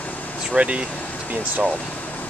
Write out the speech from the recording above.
It's ready to be installed.